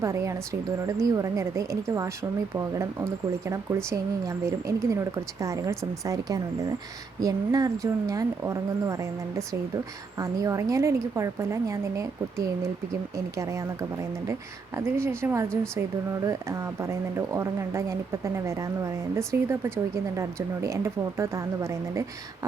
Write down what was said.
പറയുകയാണ് ശ്രീതുവിനോട്, നീ ഉറങ്ങരുത്, എനിക്ക് വാഷ്റൂമിൽ പോകണം, ഒന്ന് കുളിക്കണം, കുളിച്ച് കഴിഞ്ഞ് ഞാൻ വരും, എനിക്ക് നിന്നോട് കുറച്ച് കാര്യങ്ങൾ സംസാരിക്കാനുണ്ടെന്ന്. എണ്ണ അർജുൻ, ഞാൻ ഉറങ്ങുമെന്ന് പറയുന്നുണ്ട് ശ്രീതു. ആ നീ ഉറങ്ങിയാലും എനിക്ക് കുഴപ്പമില്ല, ഞാൻ നിന്നെ കുത്തി എഴുന്നേൽപ്പിക്കും, എനിക്കറിയാമെന്നൊക്കെ പറയുന്നുണ്ട്. അതിനുശേഷം അർജുൻ ശ്രീതുവിനോട് പറയുന്നുണ്ട്, ഉറങ്ങണ്ട, ഞാനിപ്പം തന്നെ വരാമെന്ന് പറയുന്നുണ്ട്. ശ്രീതു അപ്പോൾ ചോദിക്കുന്നുണ്ട് അർജുനോട്, എന്റെ ഫോട്ടോ താന്ന് പറയുന്നുണ്ട്.